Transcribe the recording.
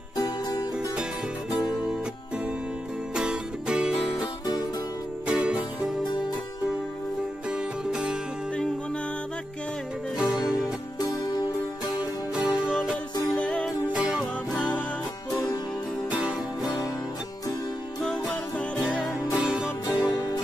No tengo nada que decir, solo el silencio hablará por mí. No guardaré mi dolor.